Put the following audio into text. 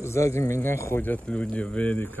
Сзади меня ходят люди в великах.